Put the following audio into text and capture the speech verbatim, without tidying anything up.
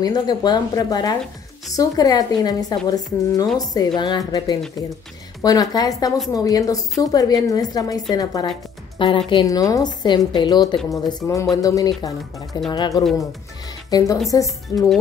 Recomiendo que puedan preparar su creatina, mis amores, no se van a arrepentir. Bueno, acá estamos moviendo súper bien nuestra maicena para que, para que no se empelote, como decimos en buen dominicano, para que no haga grumo. Entonces, luego